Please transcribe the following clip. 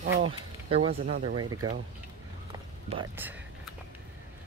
Oh, there was another way to go, but.